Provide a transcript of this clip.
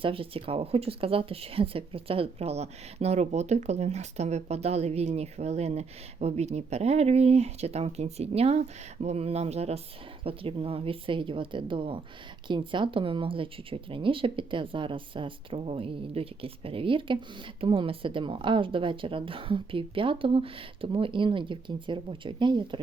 Це вже цікаво. Хочу сказати, що я цей процес брала на роботу, коли в нас там випадали вільні хвилини в обідній перерві чи там в кінці дня, бо нам зараз потрібно відсидювати до кінця, то ми могли чуть-чуть раніше піти, а зараз строго і йдуть якісь перевірки, тому ми сидимо аж до вечора, до 4:30, тому іноді в кінці робочого дня я.